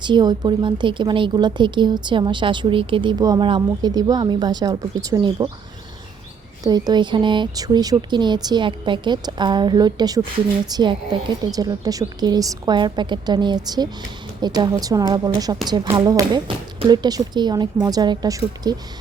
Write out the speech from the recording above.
ওই পরিমাণ থেকে, মানে এগুলো থেকে হচ্ছে আমার শাশুড়িকে দিব, আমার আম্মুকে দিব, আমি বাসায় অল্প কিছু নিব। তো এই তো এখানে ছুরি শুটকি নিয়েছি এক প্যাকেট, আর লইট্টা শুটকি নিয়েছি এক প্যাকেট। এই যে লইট্টা শুটকির স্কোয়ার প্যাকেটটা নিয়েছি, এটা হচ্ছে ওনারা বললো সবচেয়ে ভালো হবে। লইট্টা শুটকি অনেক মজার একটা শুটকি।